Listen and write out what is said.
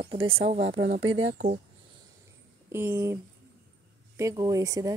Poder salvar, pra não perder a cor. E pegou esse daqui.